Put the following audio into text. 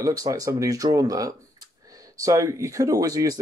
It looks like somebody's drawn that. So you could always use